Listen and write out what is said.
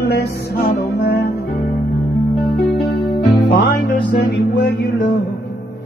Endless hollow man. Find us anywhere you look.